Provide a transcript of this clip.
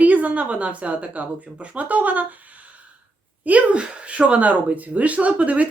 Порізана, вона вся така, в общем, пошматована. І що вона робить? Вийшла подивитися.